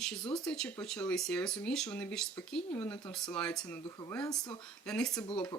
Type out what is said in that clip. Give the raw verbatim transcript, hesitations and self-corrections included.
Зустрічі почалися, я розумію, що вони більш спокійні, вони там ссилаються на духовенство. Для них це було.